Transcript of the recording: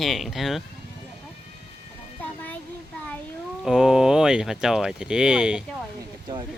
ห้งแท้เหรอ สบายดีป่าลุง โอ้ย มาจ่อยแท้เด้ แม่ก็จ่อยคื